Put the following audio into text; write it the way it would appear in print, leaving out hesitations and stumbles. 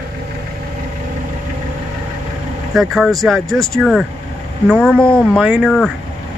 That car's got just your normal minor